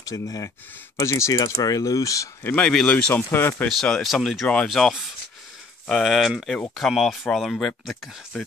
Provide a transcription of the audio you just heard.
In there. As you can see, that's very loose. It may be loose on purpose so that if somebody drives off, it will come off rather than rip the